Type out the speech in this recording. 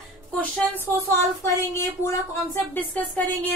Questions को solve करेंगे, पूरा कॉन्सेप्ट डिस्कस करेंगे।